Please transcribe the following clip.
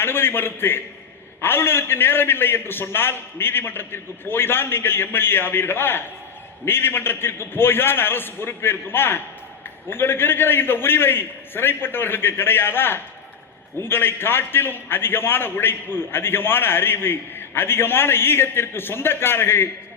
அனுமதி மறுத்து ஆளுநருக்கு நேரமில்லை என்று சொன்னால் நீதிமன்றத்திற்கு போய்தான் நீங்கள் எம்எல்ஏ ஆவீர்களா? நீதிமன்றத்திற்கு போய்தான் அரசு பொறுப்பேற்குமா? உங்களுக்கு இருக்கிற இந்த உரிமை சிறைப்பட்டவர்களுக்கு கிடையாதா? உங்களை காட்டிலும் அதிகமான உழைப்பு, அதிகமான அறிவு, அதிகமான ஈகத்திற்கு சொந்தக்காரர்கள்.